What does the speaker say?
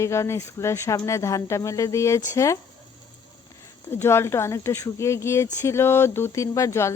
এই কারণে স্কুলের সামনে ধানটা মেলে দিয়েছে। তো জলটা অনেকটা শুকিয়ে গিয়েছিল, 2-3 বার জল।